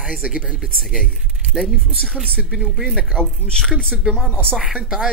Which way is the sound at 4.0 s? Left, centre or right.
Centre.